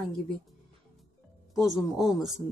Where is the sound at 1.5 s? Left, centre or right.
Centre.